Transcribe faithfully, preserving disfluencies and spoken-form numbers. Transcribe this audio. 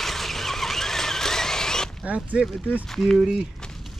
That's it with this beauty.